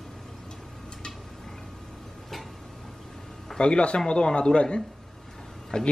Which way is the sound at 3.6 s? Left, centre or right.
Left.